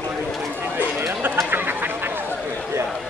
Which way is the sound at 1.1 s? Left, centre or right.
Right.